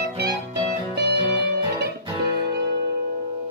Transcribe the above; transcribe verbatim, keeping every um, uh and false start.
(no speech)